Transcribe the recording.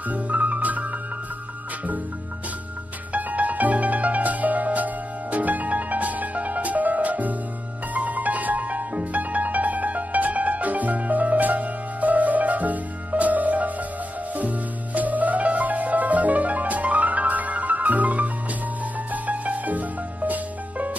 (no speech)